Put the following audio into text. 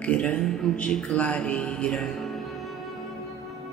Grande clareira.